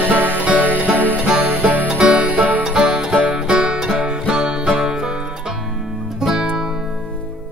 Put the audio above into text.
(no speech)